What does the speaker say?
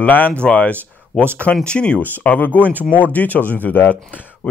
Landrise was continuous. I will go into more details into that.